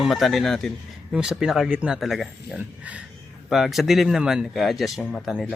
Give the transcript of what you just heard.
Mata din natin. Yung sa pinakagitna talaga. Yun. Pag sa dilim naman, naka-adjust yung mata nila.